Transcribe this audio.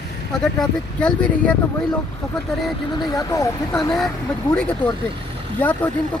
अगर ट्रैफिक चल भी रही है तो वही लोग सफ़र कर रहे हैं जिन्होंने या तो ऑफिस आना है मजबूरी के तौर पे, या तो जिनको।